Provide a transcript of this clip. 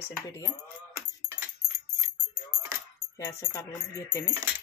बेसन पीठ घ्या, हे असं कालवून घेते मी.